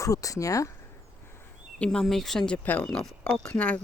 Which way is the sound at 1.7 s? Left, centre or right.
Centre.